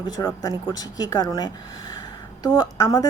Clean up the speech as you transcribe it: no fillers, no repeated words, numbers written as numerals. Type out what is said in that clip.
কিছু রপ্তানি করছি, কী কারণে। তো আমাদের।